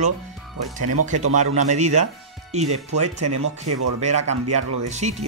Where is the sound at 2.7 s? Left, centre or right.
Right.